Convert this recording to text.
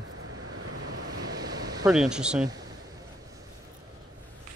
Pretty interesting.